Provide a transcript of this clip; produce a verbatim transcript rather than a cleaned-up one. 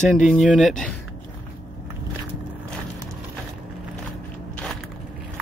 Sending unit.